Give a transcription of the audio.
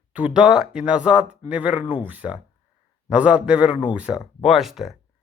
Туди і назад не вернувся. Назад не вернувся. Бачите?